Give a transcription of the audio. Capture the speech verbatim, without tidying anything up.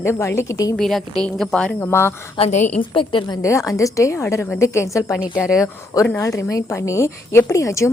வந்து வள்ளிக்கிட்டேயும் வீராக்கிட்டேயும், இங்கே பாருங்கம்மா, அந்த இன்ஸ்பெக்டர் வந்து அந்த ஸ்டே ஆர்டரை வந்து கேன்சல் பண்ணிட்டாரு. ஒரு நாள் ரிமைண்ட் பண்ணி எப்படியாச்சும்.